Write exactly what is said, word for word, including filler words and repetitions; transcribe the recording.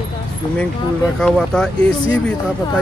Swimming pool रखा हुआ था, ए सी भी था, पता।